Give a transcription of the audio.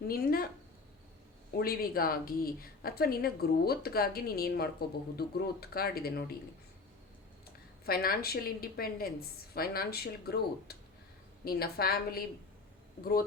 ನಿನ್ನ ಉಳಿವಿಗಾಗಿ ಅಥವಾ ನಿನ್ನ ಗ್ರೋತ್ಗಾಗಿ ನೀನು ಏನು ಮಾಡ್ಕೋಬಹುದು? ಗ್ರೋತ್ ಕಾರ್ಡ್ ಇದೆ ನೋಡಿ ಇಲ್ಲಿ. Financial independence, financial growth, ನಿನ್ನ ಫ್ಯಾಮಿಲಿ ಗ್ರೋತ್.